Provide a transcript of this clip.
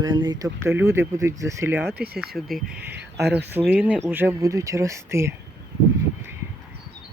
Тобто люди будуть заселятися сюди, а рослини вже будуть рости.